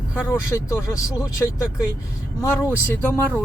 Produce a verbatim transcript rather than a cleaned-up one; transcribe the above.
Хороший тоже случай такий. Марусі, до Марусі.